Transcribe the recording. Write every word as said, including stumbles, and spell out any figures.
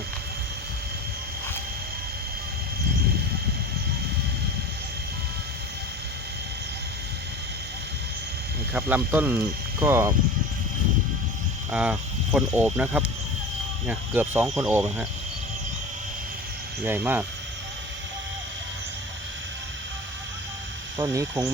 นะครับลำต้นก็ คนโอบนะครับ เนี่ยเกือบสองคนโอบนะฮะ ใหญ่มาก ต้นนี้คง